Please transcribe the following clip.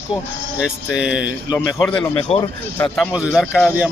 Lo mejor de lo mejor, tratamos de dar cada día.